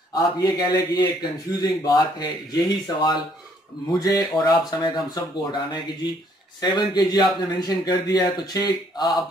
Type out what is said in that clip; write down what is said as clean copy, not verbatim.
आप ये कह लें कि ये एक कंफ्यूजिंग बात है। यही सवाल मुझे और आप समेत हम सबको उठाना है कि जी 7 kg आपने मेंशन कर दिया है तो 6 आप।